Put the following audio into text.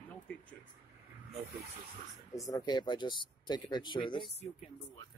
No pictures. No pictures. Is it okay if I just take a picture of this? You can do whatever.